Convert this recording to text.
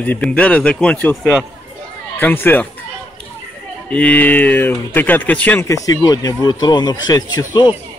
Бендеры закончился концерт. И в ДК Ткаченко сегодня будет ровно в 6 часов.